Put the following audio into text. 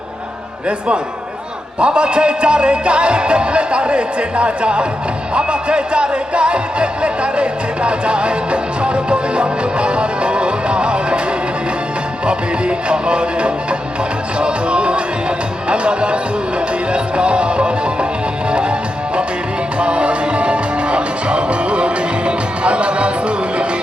Response. বাবা চাই যারে গায়ে দেখলে তারে চেনা যায়, বাবা চাই যারে গায়ে দেখলে তারে চেনা যায়, সর্বঙ্গ তাহার বোনারে। ভবেরি ঘরে মালিক শহরে আল্লাহ রাসূল বিরাজ করে। ভবেরি ঘরে মালিক শহরে আল্লাহ রাসূল।